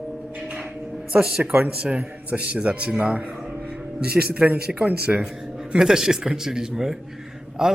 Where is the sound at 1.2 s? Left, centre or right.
Centre.